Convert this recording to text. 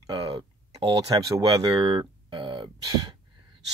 All types of weather,